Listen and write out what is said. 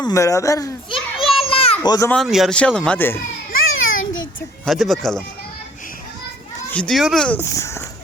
Beraber? Zıplayalım. O zaman yarışalım hadi. Ben önce çık. Hadi bakalım. Gidiyoruz.